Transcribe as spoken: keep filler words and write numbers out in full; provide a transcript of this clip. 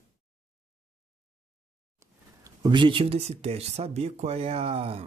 O objetivo desse teste é saber qual é a